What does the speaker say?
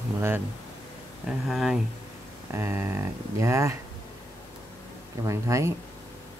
Lên. Thứ hai, yeah, các bạn thấy.